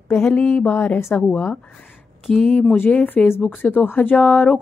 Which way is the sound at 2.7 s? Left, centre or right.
Left.